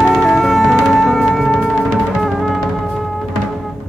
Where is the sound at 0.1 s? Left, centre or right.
Centre.